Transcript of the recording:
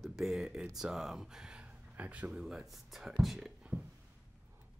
The bed, it's actually, let's touch it.